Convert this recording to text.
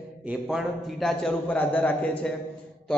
એ પણ થીટા ચલ ઉપર આધાર રાખે છે. તો.